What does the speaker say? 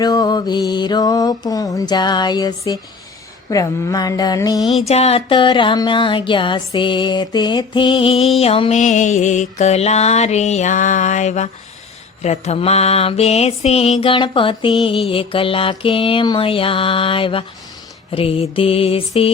વીરો પૂંજાય છે. બ્રહ્માંડની જાતરામાં ગયા છે, તેથી અમે એકલા રે આવ્યા. રથમાં બેસી ગણપતિ એકલા કેમ આવ્યા? રિધિ.